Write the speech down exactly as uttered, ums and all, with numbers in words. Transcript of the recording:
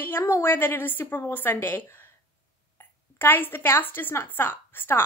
I am aware that it is Super Bowl Sunday. Guys, the fast does not stop. Stop.